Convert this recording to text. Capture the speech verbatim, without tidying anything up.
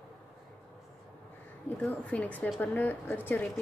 ഇത് ഫിനിക്സ് പേപ്പറിന്റെ ഒരു ചെറിയ.